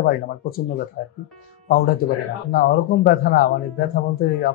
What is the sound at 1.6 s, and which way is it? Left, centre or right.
Speech, centre.